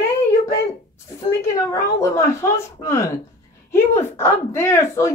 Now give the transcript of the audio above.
You've been sneaking around with my husband. He was up there, so.